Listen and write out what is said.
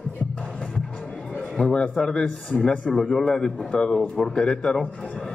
Muy buenas tardes, Ignacio Loyola, diputado por Querétaro.